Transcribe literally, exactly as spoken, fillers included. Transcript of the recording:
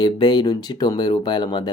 డెబ్బై నుంచి తొంభై రూపాయల మధ్య.